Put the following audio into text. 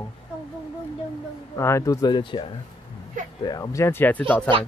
咚咚咚咚咚。啊，肚子饿就起来了。对啊，我们现在起来吃早餐。